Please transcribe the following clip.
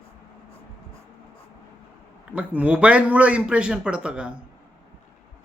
मग मोबाईलमुळं इम्प्रेशन पडतं का?